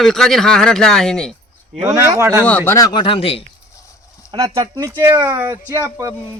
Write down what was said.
વિકાજી હાહરત લાયા છે ને. એવું એમ? બનાસકાંઠામાંથી. બનાસકાંઠામાંથી. અને આ ચટણી છે ચ્યા?